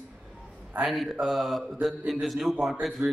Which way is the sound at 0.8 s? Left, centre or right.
Centre.